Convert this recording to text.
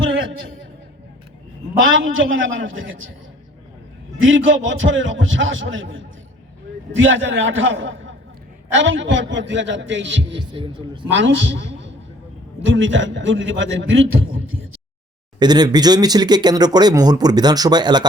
রাজ্যে বাম জমানা মানুষ দেখেছে দীর্ঘ বছরের অপশাসনের বিরুদ্ধে 2018 এবং পরপর 2023-এ মানুষ দুর্নীতিবাদের বিরুদ্ধে ভোট দিয়েছে। এদিনের বিজয় মিছিলকে কেন্দ্র করে মোহনপুর বিধানসভা এলাকা।